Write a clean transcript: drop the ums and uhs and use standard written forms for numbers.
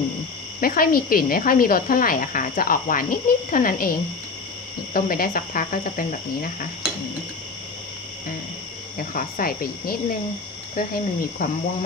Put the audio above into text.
ไม่ค่อยมีกลิ่นไม่ค่อยมีรสเท่าไหร่อะค่ะจะออกหวานนิดๆเท่านั้นเอง ต้มไปได้สักพักก็จะเป็นแบบนี้นะคะ เดี๋ยวขอใส่ไปอีกนิดนึงเพื่อให้มันมีความม่วง